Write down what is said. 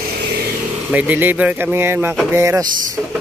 May deliver kami ngayon mga kabiyaheros.